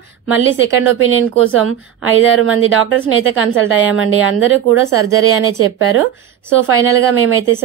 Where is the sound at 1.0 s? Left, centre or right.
Right.